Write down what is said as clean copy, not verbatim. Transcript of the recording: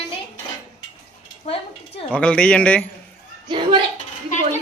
ఒకళ్ళు తీయండి.